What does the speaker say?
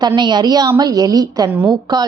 தன்னை அறியாமல் எலி தன் மூக்கால்.